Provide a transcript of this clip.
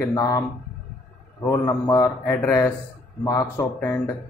नाम, roll number, address, marks obtained.